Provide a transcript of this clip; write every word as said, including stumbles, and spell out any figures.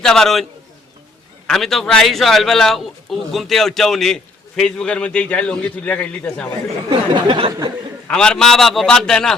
পারুন। আমি তো প্রায় সকালবেলা ঘুমতে উঠা উনি ফেসবুকের মধ্যে এইটাই লঙ্গি তুলিয়া খাইলিতেছে। আমার আমার মা বাবা বাদ দেয় না।